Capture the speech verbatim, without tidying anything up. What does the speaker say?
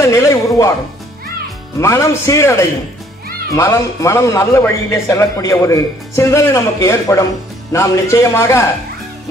நிலை உருவாகும், மனம் சீரடையும், மனம் மனம் நல்ல வழியிலே செல்லக்கூடிய ஒரு சிந்தனை நமக்கு ஏற்படும். நாம் நிச்சயமாக.